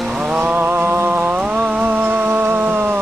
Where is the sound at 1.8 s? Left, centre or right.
Right.